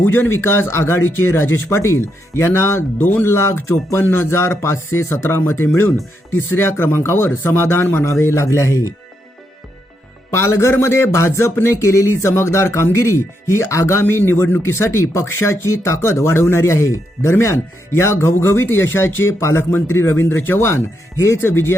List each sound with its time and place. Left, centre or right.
0.0 s speech: left
8.0 s speech: left
10.3 s speech: left
14.0 s speech: left